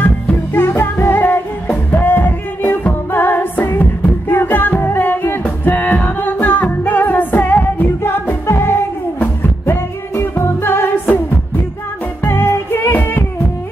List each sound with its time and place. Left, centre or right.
0.0 s music: left
12.3 s music: left
12.9 s music: left